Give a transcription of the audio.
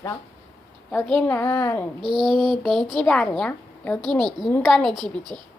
여기는 내 집이 아니야. 여기는 인간의 집이지.